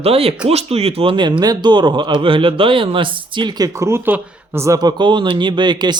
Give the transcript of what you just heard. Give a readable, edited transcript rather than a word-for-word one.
Коштують вони недорого, а виглядає настільки круто запаковано, ніби якесь.